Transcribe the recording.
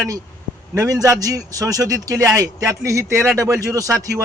नवीन जात जी संशोधित केली आहे त्यातली ही 13007 ही.